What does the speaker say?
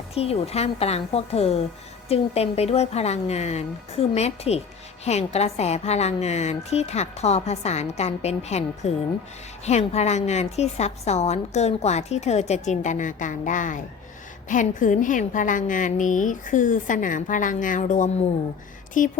ที่อยู่ท่ามกลางพวกเธอ จึงเต็มไปด้วยพลังงาน คือแมทริกซ์แห่งกระแสพลังงานที่ถักทอผสานกันเป็นแผ่นผืน แห่งพลังงานที่ซับซ้อนเกินกว่าที่เธอจะจินตนาการได้ แผ่นผืนแห่งพลังงานนี้คือสนามพลังงานรวมหมู่ที่